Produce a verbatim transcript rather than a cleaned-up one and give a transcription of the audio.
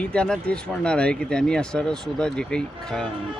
मी त्यांना तेच म्हणणार आहे की त्यांनी असताना सुद्धा जे काही खा.